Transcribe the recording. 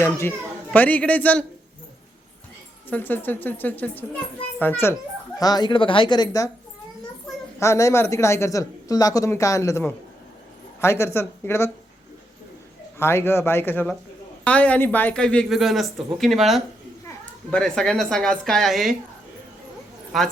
आमची परी इकडे चल चल चल चल चल चल चल चल. हां चल, हां इकडे बघ, हाय कर एकदा. हां नाही मार तिकडे, हाय कर चल. तुला दाखवतो मी काय आणलं तर मग. हाय कर चल, इकडे बघ. हाय ग बाय कशाला? हाय आणि बाय काय वेगवेगळं नसतं, हो की नाही बाळा? बरं आहे, सगळ्यांना सांगा आज काय आहे आज.